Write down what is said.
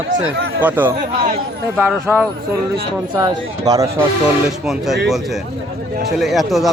কত? 1240-50। 1240-50 বলছে। আসলে এত।